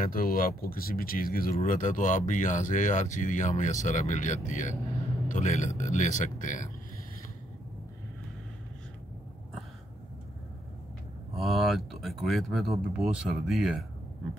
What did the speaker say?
तो आपको किसी भी चीज़ की ज़रूरत है तो आप भी यहाँ से हर चीज़ यहाँ मुयस्सर है, मिल जाती है, तो ले सकते हैं। हाँ, तो कुवैत में तो अभी बहुत सर्दी है।